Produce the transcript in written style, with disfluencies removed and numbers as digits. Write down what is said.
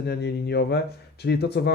Nieliniowe, czyli to, co Wam